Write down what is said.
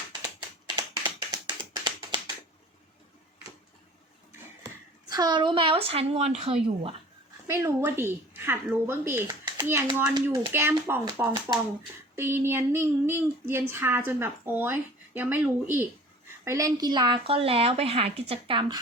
เธอรู้ไหมว่าฉันงอนเธออยู่อะไม่รู้ว่าดิ หัดรู้บ้างดิ เนี่ยงอนอยู่แก้มป่องป่องป่องตีเนียนนิ่งนิ่งเย็นชาจนแบบโอ๊ยยังไม่รู้อีก ไปเล่นกีฬาก็แล้วไปหากิจกรรม